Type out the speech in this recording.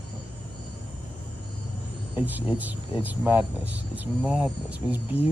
It's madness. It's madness. It's beautiful.